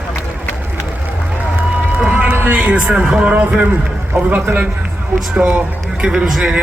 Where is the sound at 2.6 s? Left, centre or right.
Right.